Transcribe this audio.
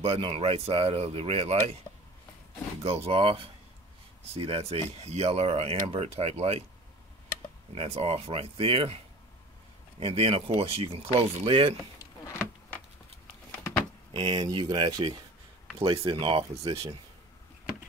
Button on the right side of the red light, it goes off. See, that's a yellow or amber type light, and that's off right there. And then of course you can close the lid and you can actually place it in off position.